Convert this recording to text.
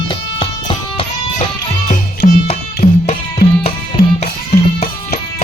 (no speech)